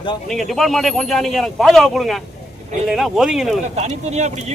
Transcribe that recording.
நீங்க டிபார்ட்மெண்ட்டே கொஞ்சம் நீங்க எனக்கு பாதுகாப்பு கொடுங்க, இல்லைன்னா ஒதுங்கி நில்லுங்க. தனித்தனியா இப்படி.